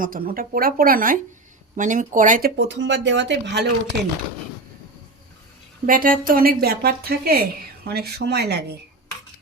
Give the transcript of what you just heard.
মতন। ওটা পোড়া পোড়া নয়, মানে আমি কড়াইতে প্রথমবার দেওয়াতে ভালো ওঠেনি। ব্যাটার তো অনেক ব্যাপার থাকে, অনেক সময় লাগে।